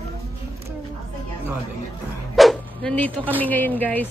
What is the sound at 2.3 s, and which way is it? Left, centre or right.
Speech, centre.